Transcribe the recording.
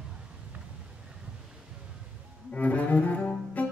(no speech)